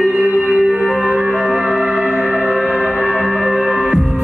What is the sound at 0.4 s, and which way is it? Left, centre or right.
Music, right.